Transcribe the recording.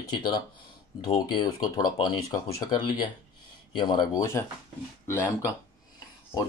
अच्छी तरह धो के उसको थोड़ा पानी इसका खुशक कर लिया है। ये हमारा गोश्त है लैम्ब का। और।